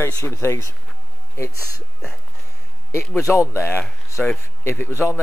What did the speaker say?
Scheme of things, it was on there, so if it was on